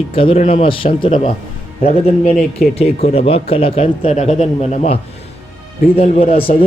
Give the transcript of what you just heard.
கதுரணமா சந்துரபா ரகதன்மனே கேட்டே குரபா கல கந்த ரகதன்மனமா ரீதல்வர.